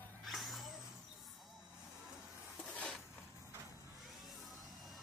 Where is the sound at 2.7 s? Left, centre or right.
Centre.